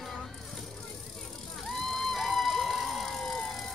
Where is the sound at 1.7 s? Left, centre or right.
Centre.